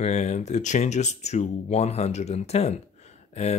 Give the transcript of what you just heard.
And it changes to 110. And